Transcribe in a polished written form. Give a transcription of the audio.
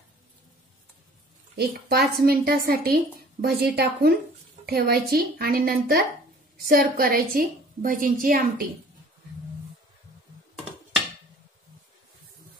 एक 5 मिनिटांसाठी भजी टाकून ठेवायची आणि नंतर सर्व करायची भजींची आमटी.